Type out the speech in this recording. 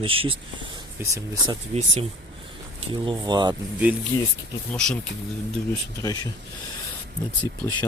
6, 88 кВт. Бельгійські тут машинки, дивлюся, до речі, на цій площадці.